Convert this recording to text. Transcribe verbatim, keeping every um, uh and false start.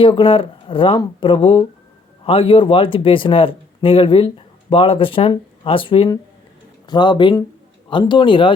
இயக்குனர் ராம் பிரபு ஆகியோர் வாழ்த்தி பேசினர். நிகழ்வில் பாலகிருஷ்ணன், அஸ்வின், ராபின், அந்தோணிராஜ்.